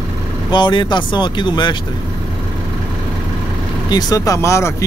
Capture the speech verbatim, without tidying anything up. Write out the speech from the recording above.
Com a orientação aqui do mestre. Aqui em Santo Amaro, aqui.